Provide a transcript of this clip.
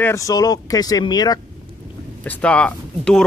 Solo que se mira está duro.